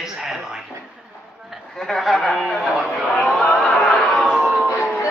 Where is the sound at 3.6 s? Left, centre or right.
Centre.